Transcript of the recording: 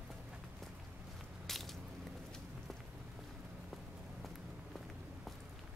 (no speech)